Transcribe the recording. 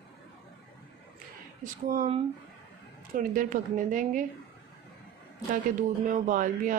इसको हम थोड़ी देर पकने देंगे ताकि दूध में उबाल भी आ।